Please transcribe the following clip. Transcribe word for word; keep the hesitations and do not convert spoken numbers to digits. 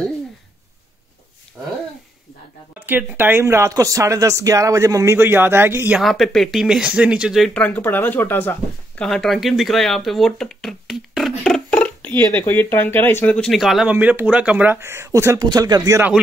के टाइम रात को साढ़े दस ग्यारह बजे मम्मी को याद आया कि यहाँ पे पेटी में से नीचे जो एक ट्रंक पड़ा ना छोटा सा, कहाँ ट्रंक ही नहीं दिख रहा है यहाँ पे, वो टर, टर, टर, टर, टर, टर, ये देखो ये ट्रंक है ना, इसमें से कुछ निकाला मम्मी ने, पूरा कमरा उथल पुथल कर दिया राहुल।